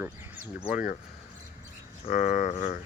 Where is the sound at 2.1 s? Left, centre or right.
Left.